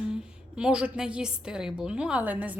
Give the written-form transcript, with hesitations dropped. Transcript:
Можуть не їсти рибу, ну але не знаю.